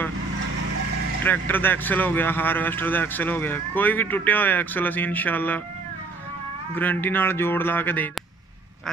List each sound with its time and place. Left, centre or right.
1.2 s speech: centre
6.7 s speech: centre